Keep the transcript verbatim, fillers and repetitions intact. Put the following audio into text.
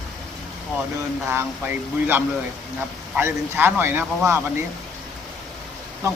ก็เดินทางไปบุรีรัมย์เลยนะครับอาจจะถึงช้าหน่อยนะ เพราะว่าวันนี้ ต้อง